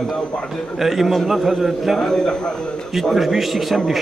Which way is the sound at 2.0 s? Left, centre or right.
Centre.